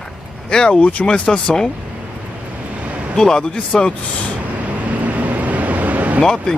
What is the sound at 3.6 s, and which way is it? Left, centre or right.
Speech, left.